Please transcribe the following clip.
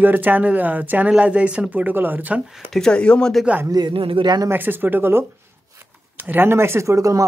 च्यानलाइजेसन प्रोटोकलहरू छन्, ठिक छ। यो मध्येको हामीले हेर्ने भनेको random access protocol हो। Random access प्रोटोकलमा।